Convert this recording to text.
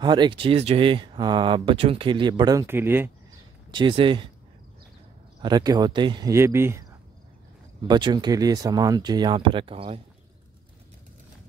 हर एक चीज़ जो है बच्चों के लिए, बड़ों के लिए चीज़ें रखे होते। ये भी बच्चों के लिए सामान जो यहाँ पे रखा हुआ है।